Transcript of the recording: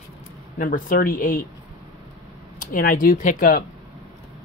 Number 38. And I do pick up